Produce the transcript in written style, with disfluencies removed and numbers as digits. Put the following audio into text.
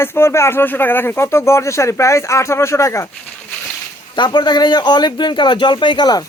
পড়বে 1800 টাকা। দেখেন কত গর্জেস শাড়ি, প্রাইস 1800 টাকা। তারপর দেখেন এই যে olive green colour, জলপাই কালার।